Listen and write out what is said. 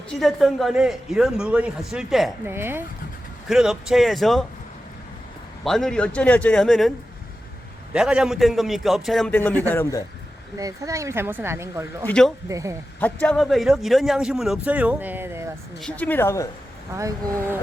어찌됐든 간에 이런 물건이 갔을 때 네. 그런 업체에서 마늘이 어쩌네 어쩌네 하면은 내가 잘못된 겁니까? 업체가 잘못된 겁니까, 여러분들? 네, 사장님 잘못은 아닌 걸로. 그죠? 네. 밭작업에 이런 양심은 없어요. 네, 네, 맞습니다. 실제입니다. 그건. 아이고.